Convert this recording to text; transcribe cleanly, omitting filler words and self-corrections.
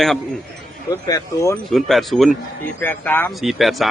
ครับ 080 080 483 483